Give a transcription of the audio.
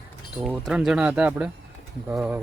તો ત્રણ જણા હતા આપણે.